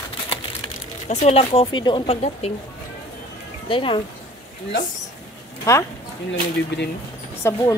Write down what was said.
Kasi walang coffee doon pagdating. Dahil na. Yun lang? Ha? Yun lang yung bibili mo? Sabon.